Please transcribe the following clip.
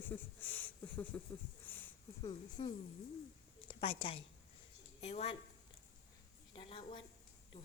สบายใจ ไอ้อ้วน ดอลลาร์อ้วนดู